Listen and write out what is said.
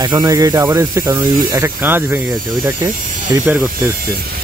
এখন এই গাড়িটা আবার এসছে, কারণ ওই একটা কাঁচ ভেঙে গেছে, ওইটাকে রিপেয়ার করতে এসছে।